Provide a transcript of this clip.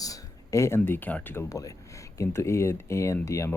A N দিকে article বলে, কিন্তু এ এন দিয়ে আমরা।